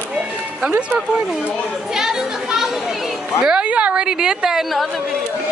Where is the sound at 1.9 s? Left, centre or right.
Centre.